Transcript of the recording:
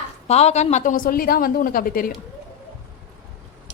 பாவக்கான்னு மற்றவங்க சொல்லி தான் வந்து உனக்கு அப்படி தெரியும்.